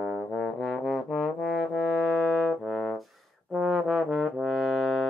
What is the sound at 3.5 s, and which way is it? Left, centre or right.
Trombone, centre.